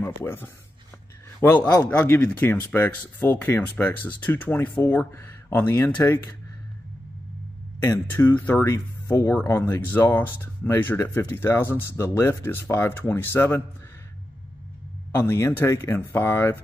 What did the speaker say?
Up with. Well, I'll give you the cam specs. Full cam specs is 224 on the intake and 234 on the exhaust, measured at 50 thousandths. The lift is 527 on the intake and 5.